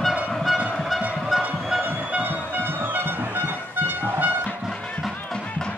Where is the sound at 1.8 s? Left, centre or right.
Right.